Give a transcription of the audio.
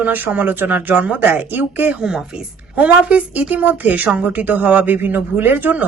সমালোচনার জন্ম দেয় UK home office. Home office ইতিমধ্যে সংঘটিত হওয়া বিভিন্ন ভুলের জন্য